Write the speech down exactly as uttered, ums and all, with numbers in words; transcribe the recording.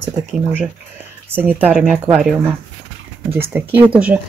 Такими уже санитарами аквариума. Здесь такие тоже.